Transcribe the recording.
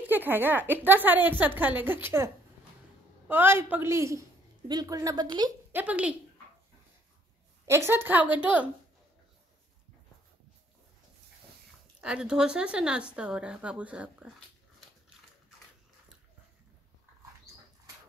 क्या खाएगा? इतना सारे एक साथ खा लेगा क्या? ओए पगली, बिल्कुल ना बदली। ए पगली, एक साथ खाओगे तुम? आज डोसा से नाश्ता हो रहा है बाबू साहब का।